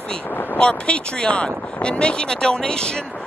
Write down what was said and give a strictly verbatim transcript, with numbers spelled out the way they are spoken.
Or Patreon and making a donation.